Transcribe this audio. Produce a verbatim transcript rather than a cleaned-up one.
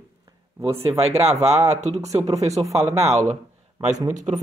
você vai gravar tudo que seu professor fala na aula. Mas muitos professores